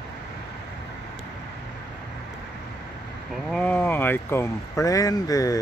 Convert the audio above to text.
Oh, I comprende.